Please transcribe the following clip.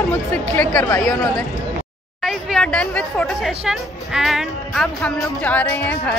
मुझसे क्लिक करवाई है उन्होंने। Guys, we are done with photo session and अब हम लोग जा रहे हैं घर।